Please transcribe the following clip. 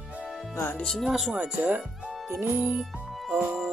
Nah, di sini langsung aja ini.